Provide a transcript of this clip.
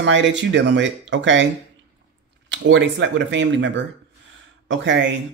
Somebody that you dealing with, okay? Or they slept with a family member, okay?